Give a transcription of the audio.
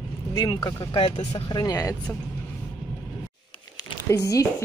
Дымка какая-то сохраняется. Зефир.